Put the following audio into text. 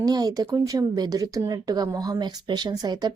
అయితే కొంచెం బెదురుతున్నట్టుగా మొహం ఎక్స్ప్రెషన్స్ అయితే.